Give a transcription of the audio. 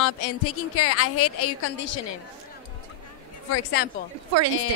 Up and taking care. I hate air conditioning, for example. For instance.